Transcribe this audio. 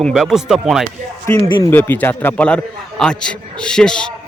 ব্যবস্থাপনায় 3 দিনব্যাপী যাত্রাপালার আজ শেষ।